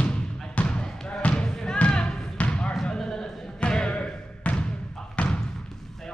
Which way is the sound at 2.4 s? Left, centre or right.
Left.